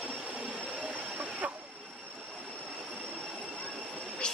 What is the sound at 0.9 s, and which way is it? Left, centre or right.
Train, right.